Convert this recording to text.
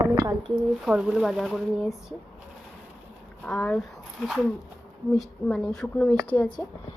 আমি কালকে এই ফলগুলো বাজার করে নিয়ে এসেছি, আর কিছু মানে শুকনো মিষ্টি আছে।